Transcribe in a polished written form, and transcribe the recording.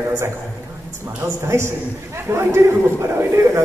And I was like, oh my God, it's Miles Dyson. What do I do? What do I do? And I